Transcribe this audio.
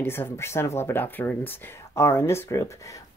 97% of Lepidopterans are in this group.